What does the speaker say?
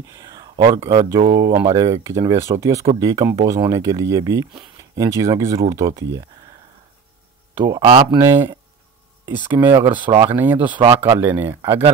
और जो हमारे किचन वेस्ट होती है उसको डीकम्पोज होने के लिए भी इन चीज़ों की ज़रूरत होती है। तो आपने इसके में अगर सुराख नहीं है तो सुराख कर लेने हैं। अगर